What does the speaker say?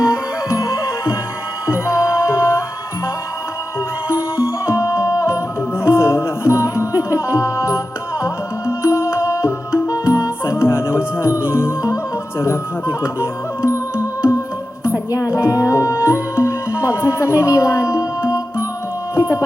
แม่เขินเหรอ สัญญานะว่าชาตินี้จะรักข้าเพียงคนเดียว สัญญาแล้ว หม่อมฉันจะไม่มีวัน ที่จะ